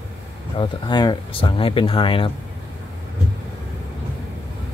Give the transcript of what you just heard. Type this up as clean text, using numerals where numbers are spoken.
เราให้สั่งให้เป็น high นะครับ